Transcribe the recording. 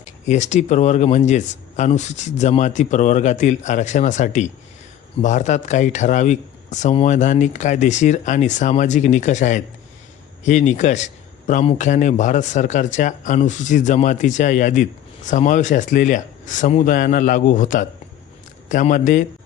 ST प्रवर्ग म्हणजेच अनुसूचित जमाती प्रवर्गातील आरक्षणासाठी भारतात काही ठराविक संवैधानिक, कायदेशीर आणि सामाजिक निकष आहेत. हे निकष प्रामुख्याने भारत सरकारच्या अनुसूचित जमातीच्या यादीत समावेश असलेल्या समुदायांना लागू होतात. त्यामध्ये.